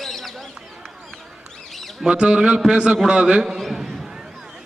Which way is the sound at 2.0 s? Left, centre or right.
Centre.